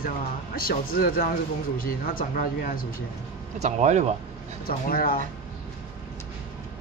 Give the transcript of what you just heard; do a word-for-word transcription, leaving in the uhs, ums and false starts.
知道吗？啊，小只的这样是风属性，然后长大就变暗属性。这长歪了吧？长歪啦。